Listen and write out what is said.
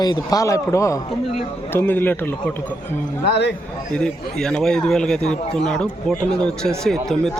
ఇది పాల ఇప్పుడు 9 లీటర్లు పూటకు. ఇది 85,000కి అయితే చెప్తున్నాడు. పూట మీద వచ్చేసి 9.